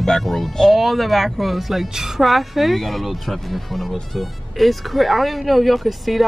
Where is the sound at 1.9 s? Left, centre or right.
Centre.